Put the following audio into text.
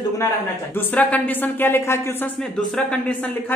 दुगना रहना चाहिए। दूसरा कंडीशन क्या लिखा है क्वेश्चन में, दूसरा कंडीशन लिखा।